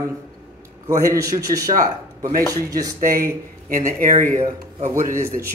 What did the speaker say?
Go ahead and shoot your shot, but make sure you just stay in the area of what it is that